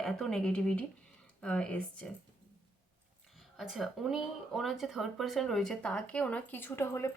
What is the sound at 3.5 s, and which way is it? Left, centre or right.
Speech, centre.